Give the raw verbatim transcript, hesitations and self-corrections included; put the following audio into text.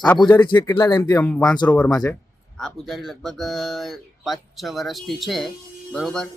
આ પૂજારી છે કેટલા ટાઈમથી આમ માનસરોવરમાં છે? આ પૂજારી લગભગ અ, પાંચ છ વર્ષથી છે, બરોબર.